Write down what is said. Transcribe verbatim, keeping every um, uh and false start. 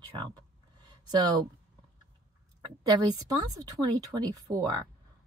Trump. So the response of twenty twenty-four.